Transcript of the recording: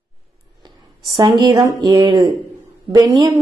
சங்கீதம் 7.